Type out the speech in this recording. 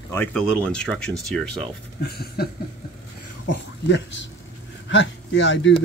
I like the little instructions to yourself. Oh, yes. Yeah, I do.